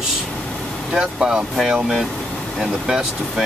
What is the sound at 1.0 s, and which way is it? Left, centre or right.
Speech, centre.